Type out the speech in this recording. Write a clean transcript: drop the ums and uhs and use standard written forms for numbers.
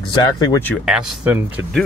Exactly what you asked them to do.